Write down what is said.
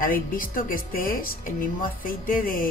Habéis visto que este es el mismo aceite de